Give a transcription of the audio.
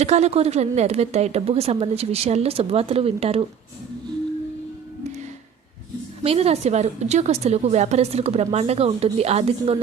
చిరకాల కోరికలన్నీ నెరవేరుతాయి. డబ్బుకు సంబంధించిన విషయాల్లో శుభవార్తలు వింటారు. మీనరాశి వారు ఉద్యోగస్తులకు, వ్యాపారస్తులకు బ్రహ్మాండంగా ఉంటుంది. ఆర్థికంగా ఉన్న